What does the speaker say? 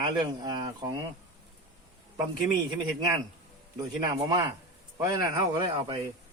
เรื่องของ ปั๊มเคมีที่ไม่เฮ็ดงาน โดยที่น้ำบ่มาเพราะฉะนั้นเราก็เลยเอาไป